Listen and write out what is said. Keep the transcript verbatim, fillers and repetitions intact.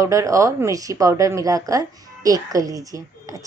Powder और मिर्ची powder मिलाकर एक कर लीजिए।